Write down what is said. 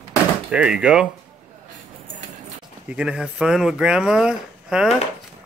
There you go. You gonna have fun with Grandma? Huh?